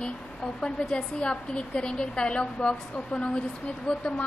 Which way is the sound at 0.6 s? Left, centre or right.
Centre.